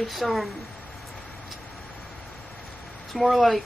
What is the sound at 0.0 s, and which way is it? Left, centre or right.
Speech, centre.